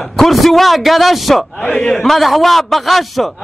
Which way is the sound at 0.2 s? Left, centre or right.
Centre.